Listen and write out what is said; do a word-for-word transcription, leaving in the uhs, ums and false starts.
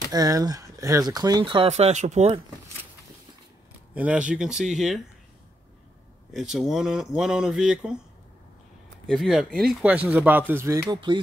And it has a clean Carfax report. And as you can see here, it's a one, one owner vehicle. If you have any questions about this vehicle, please